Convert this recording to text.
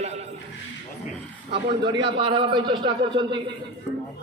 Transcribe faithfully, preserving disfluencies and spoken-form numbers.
ଆପଣ ଦରିଆ ପାର ହେବା ପାଇଁ ଚେଷ୍ଟା କରୁଛନ୍ତି।